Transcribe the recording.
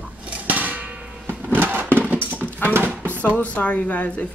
I'm so sorry, you guys, if